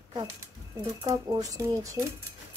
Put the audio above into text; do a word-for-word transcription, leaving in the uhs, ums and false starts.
Cup দু cup oats নিয়েছি।